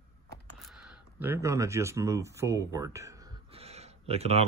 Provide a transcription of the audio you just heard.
They're going to just move forward. They cannot